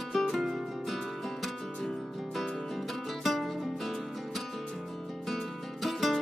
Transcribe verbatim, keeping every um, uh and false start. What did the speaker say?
(no speech)